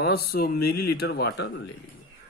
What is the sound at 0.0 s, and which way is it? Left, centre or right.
Speech, left.